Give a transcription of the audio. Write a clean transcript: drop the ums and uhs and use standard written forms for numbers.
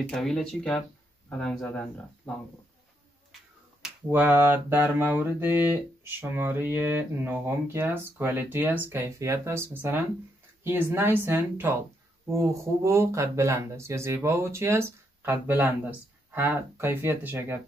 طویل چی کرد؟ قدم زدن رفت، long walk. و در مورد شماره نهم که است، quality است، کیفیت است. مثلا he is nice and tall. او خوب و قد بلند است یا زیبا و چی است؟ قد بلند است. کیفیتش اگر.